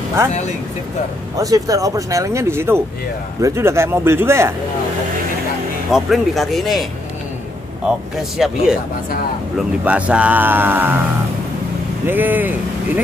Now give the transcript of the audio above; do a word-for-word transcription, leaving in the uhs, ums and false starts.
Hah? Persneling, shifter. Oh, shifter, oh persnelingnya di situ. Iya. Berarti udah kayak mobil juga ya? Iya, koplingnya di kaki. Kopling di kaki ini. Hmm. Oke, siap. Belum iya. Pasang. Belum dipasang. Ini ini.